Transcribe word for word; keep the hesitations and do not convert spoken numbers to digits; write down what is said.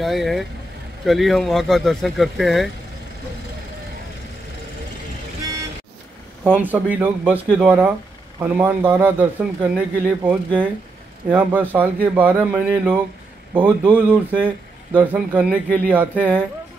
आए हैं। चलिए हम वहाँ का दर्शन करते हैं। हम सभी लोग बस के द्वारा हनुमान धारा दर्शन करने के लिए पहुँच गए। यहाँ पर साल के बारह महीने लोग बहुत दूर दूर से दर्शन करने के लिए आते हैं।